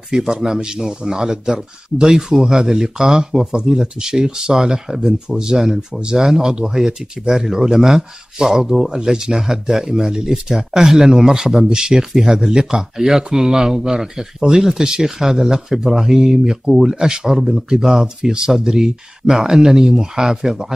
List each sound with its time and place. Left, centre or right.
0.1 s speech: centre